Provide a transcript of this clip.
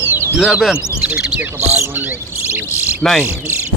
দিতে পারবেন? নাই।